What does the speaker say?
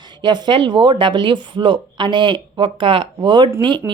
FLOW flow అనే ఒక వర్డ్ని.